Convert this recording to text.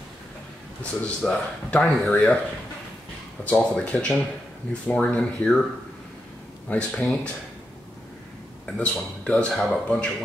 This is the dining area. That's off of the kitchen. New flooring in here. Nice paint. And this one does have a bunch of